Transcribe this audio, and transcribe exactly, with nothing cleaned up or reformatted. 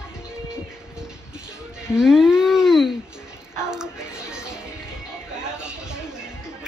Mmm.